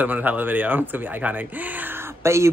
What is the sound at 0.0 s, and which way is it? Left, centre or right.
Speech, centre.